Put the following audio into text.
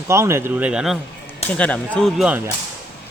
ကောင်းတယ်သူတို့လည်းဗျာနော်။ချင်းခတ်တာမစိုးပြောရမှာဗျာ။